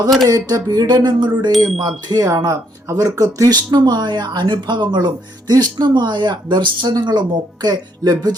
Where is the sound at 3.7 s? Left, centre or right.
Right.